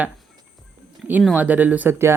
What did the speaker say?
ಇನ್ನು ಅದರಲ್ಲೂ ಸತ್ಯ.